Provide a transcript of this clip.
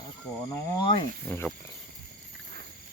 ปลาขอน้อย นี่ครับ